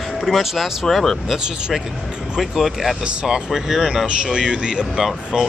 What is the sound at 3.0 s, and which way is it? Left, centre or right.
Speech, centre.